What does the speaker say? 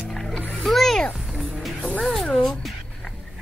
Blue. Blue.